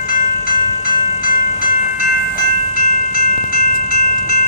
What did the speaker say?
(no speech)